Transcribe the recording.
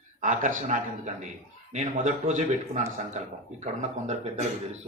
ఆకర్షణ నాకెందుకండి? నేను మొదటి రోజే పెట్టుకున్నాను సంకల్పం. ఇక్కడున్న కొందరు పెద్దలకు తెలుసు.